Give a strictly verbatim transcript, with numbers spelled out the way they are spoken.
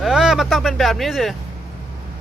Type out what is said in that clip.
เออ มันต้องเป็นแบบนี้สิ